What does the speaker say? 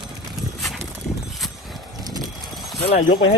นั่นแหละยกไปให้